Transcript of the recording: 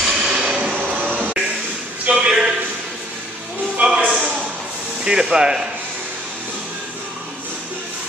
Let's go, Peter. Focus. Peterfy it.